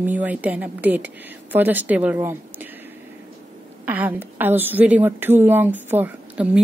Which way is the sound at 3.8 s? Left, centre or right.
Centre.